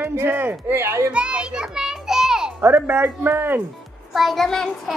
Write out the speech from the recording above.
છે. એ આઈ એમ. સ્પાઈડરમેન છે. અરે બેટમેન. સ્પાઈડરમેન છે.